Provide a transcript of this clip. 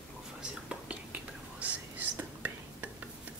Vou fazer um pouquinho aqui pra vocês também, também.